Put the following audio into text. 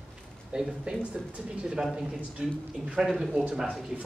They're the things that typically developing kids do incredibly automatically.